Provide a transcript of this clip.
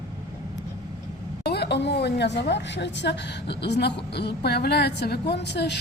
Коли оновлення завершується, появляється віконце.